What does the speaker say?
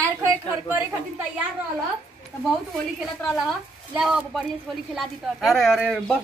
करे खातिर तैयार रहल ह, तो बहुत होली खेलत रहल ह। ले अब बढ़िया से होली खिला दी तो। अरे अरे बस।